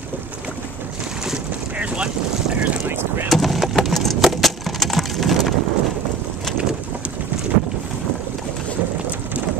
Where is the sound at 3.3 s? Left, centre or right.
Centre.